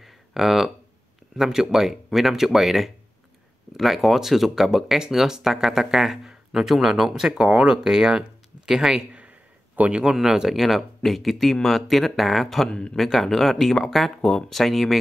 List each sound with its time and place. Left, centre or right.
0.0 s a sound: centre
1.3 s speech: centre
10.1 s speech: centre
12.6 s speech: centre